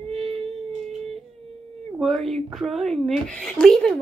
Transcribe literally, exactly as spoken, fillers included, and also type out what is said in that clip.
Why are you crying, man? Leave him.